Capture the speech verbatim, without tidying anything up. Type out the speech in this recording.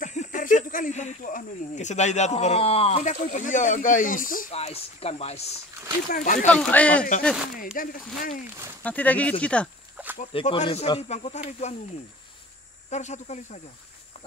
Tarik satu kali Ipang itu anumu. Kesedai di atas baru. Iya guys. Guys, ikan guys. Ipang, Ipang, eh, eh. Jangan dikasih naik. Nanti dia gigit kita. Kau tarik saja Ipang, kau tarik itu anumu. Tarik satu kali saja.